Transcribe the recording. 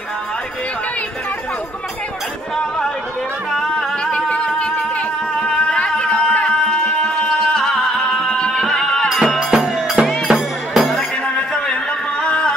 వారికి కలిసిన వారికి దేవత.